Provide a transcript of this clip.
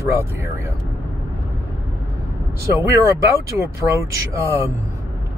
Throughout the area. So we are about to approach.